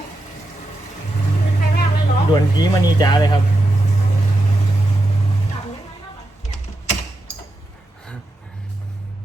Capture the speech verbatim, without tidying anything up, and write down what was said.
ใครแรกเลยเหรอ ด่วนกี้มณีจ๋าเลยครับ ต่ำยังไงเนาะ